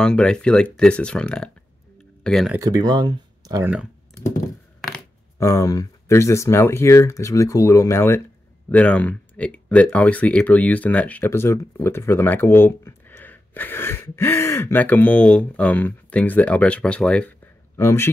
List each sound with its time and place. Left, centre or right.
0.0 s speech: centre
2.6 s speech: centre
5.4 s speech: centre